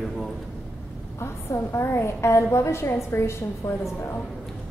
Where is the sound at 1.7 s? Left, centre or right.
Left.